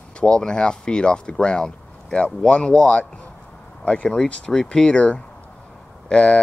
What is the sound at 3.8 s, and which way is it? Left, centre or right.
Speech, left.